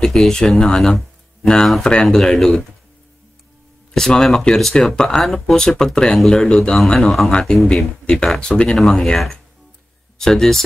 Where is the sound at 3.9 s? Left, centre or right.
Centre.